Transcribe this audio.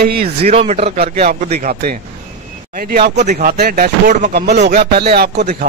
ही 0 metre करके आपको दिखाते हैं। नहीं जी, आपको दिखाते हैं, डैशबोर्ड मुकम्मल हो गया। पहले आपको दिखा।